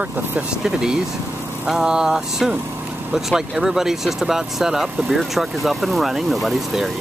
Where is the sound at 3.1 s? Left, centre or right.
Centre.